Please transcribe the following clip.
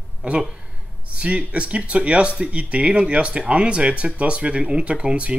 Also es gibt so erste Ideen und erste Ansätze, dass wir den Untergrund